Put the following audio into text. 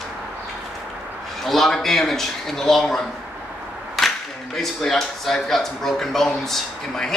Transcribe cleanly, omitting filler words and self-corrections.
A lot of damage in the long run. And basically, I've got some broken bones in my